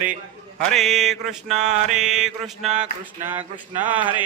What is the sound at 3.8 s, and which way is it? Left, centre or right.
Speech, centre.